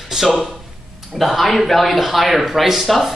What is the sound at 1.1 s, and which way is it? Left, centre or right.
Speech, centre.